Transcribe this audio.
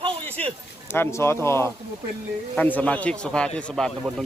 ท่านสท ท่านสมาชิกสภาเทศบาลตำบลดง